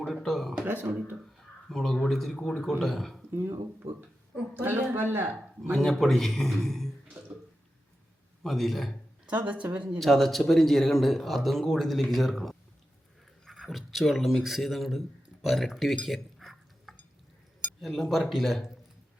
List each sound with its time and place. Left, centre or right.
0.0 s speech: centre
0.6 s speech: right
1.7 s speech: centre
4.5 s a man's voice: right
5.7 s speech: centre
8.4 s speech: centre
9.2 s speech: right
10.0 s speech: centre
16.0 s dishes: centre
17.7 s speech: centre